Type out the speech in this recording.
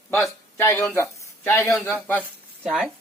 बस, चाय घेऊन जा, चाय घेऊन जा, बस. चाय.